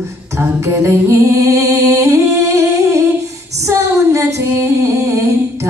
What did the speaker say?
ታገለኝ ሰውነቴ።